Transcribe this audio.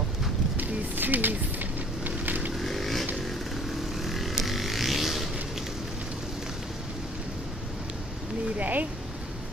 These trees. Neat, eh?